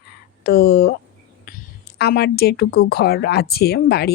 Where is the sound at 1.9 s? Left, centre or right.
Left.